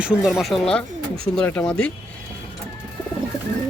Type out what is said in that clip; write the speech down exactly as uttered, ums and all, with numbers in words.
সুন্দর মাশাআল্লাহ, খুব সুন্দর একটা মাদি।